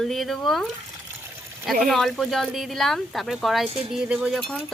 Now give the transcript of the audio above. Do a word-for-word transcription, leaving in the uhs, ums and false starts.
দিয়ে দেবো। এখন অল্প জল দিয়ে দিলাম, তারপরে কড়াইতে দিয়ে দেবো যখন।